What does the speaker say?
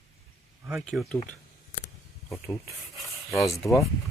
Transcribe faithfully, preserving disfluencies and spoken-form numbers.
Гайки отут. Отут. Раз, два.